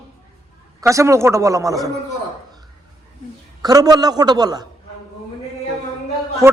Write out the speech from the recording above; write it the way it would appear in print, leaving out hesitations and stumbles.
कशामुळे खोटं बोलला मला सांग. खरं बोलला, खोटं बोलला?